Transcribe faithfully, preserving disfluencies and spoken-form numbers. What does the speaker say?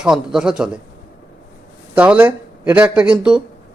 অন্তর্দশা চলে। তাহলে এটা একটা কিন্তু।